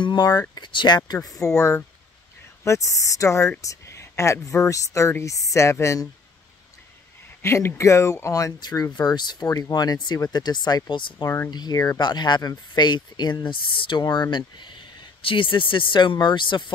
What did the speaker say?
Mark chapter 4, let's start at verse 37 and go on through verse 41 and see what the disciples learned here about having faith in the storm. And Jesus is so merciful.